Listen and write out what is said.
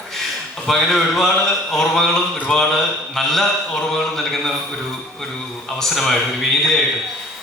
അപ്പൊ അങ്ങനെ ഒരുപാട് ഓർമ്മകളും ഒരുപാട് നല്ല ഓർമ്മകളും നൽകുന്ന ഒരു അവസരമായിട്ട്, ഒരു വേദിയായിട്ട്.